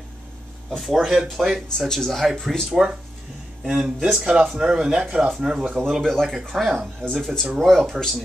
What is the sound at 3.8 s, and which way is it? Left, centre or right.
Speech, centre.